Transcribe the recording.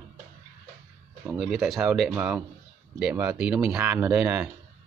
Mọi người biết tại sao đệm vào không? Đệm vào tí nữa mình hàn ở đây này.